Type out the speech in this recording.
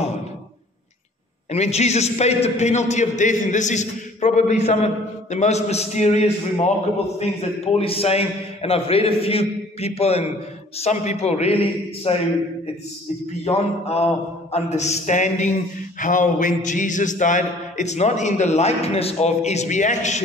And when Jesus paid the penalty of death, and this is probably some of the most mysterious, remarkable things that Paul is saying, and I've read a few people, and some people really say it's beyond our understanding how when Jesus died, it's not in the likeness of, is we actually.